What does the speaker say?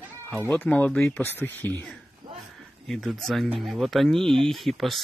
А вот молодые пастухи идут за ними. Вот они их и пасут.